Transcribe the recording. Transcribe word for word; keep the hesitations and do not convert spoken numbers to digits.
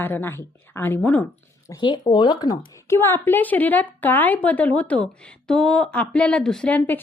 आहे. आणि म्हणून हे ओळखणं किंवा आपल्या शरीरात काय बदल होतो तो आपल्याला दुसऱ्यांपेक्षा.